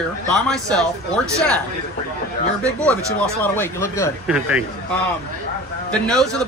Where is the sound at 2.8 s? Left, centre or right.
Centre.